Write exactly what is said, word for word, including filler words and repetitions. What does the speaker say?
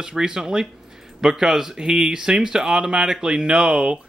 Recently, because he seems to automatically know.